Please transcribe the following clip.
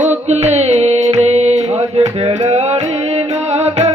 મોકલે રે. આજ ઢેલડી.